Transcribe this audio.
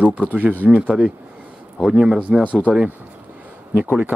Protože v zimě tady hodně mrzne a jsou tady několika.